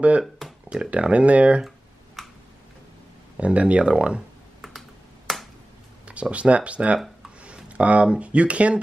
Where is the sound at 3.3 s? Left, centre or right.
Right.